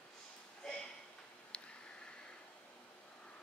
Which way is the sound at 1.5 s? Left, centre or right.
Left.